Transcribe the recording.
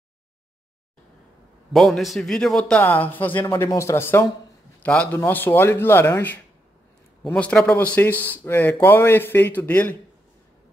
Bom, nesse vídeo eu vou estar fazendo uma demonstração, tá, do nosso óleo de laranja. Vou mostrar para vocês qual é o efeito dele.